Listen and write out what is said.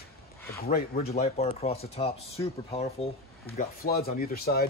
A great rigid light bar across the top, super powerful. We've got floods on either side.